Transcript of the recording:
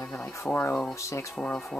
Like 406, 404.